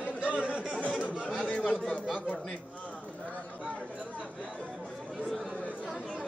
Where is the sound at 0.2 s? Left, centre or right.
Right.